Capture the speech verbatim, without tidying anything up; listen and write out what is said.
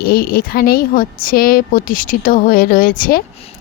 এই এখানেই হচ্ছে প্রতিষ্ঠিত হয়ে রয়েছে।